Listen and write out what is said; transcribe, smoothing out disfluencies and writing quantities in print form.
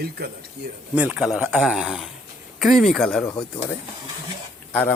Milk colour, হ্যাঁ হ্যাঁ, creamy কালারও হতে পারে। আর।